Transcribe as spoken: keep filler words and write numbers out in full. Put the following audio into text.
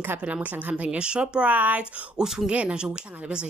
Khaphe namuhla ngihambe nge-Shoprite. Uthi ungena nje uhlangane bese.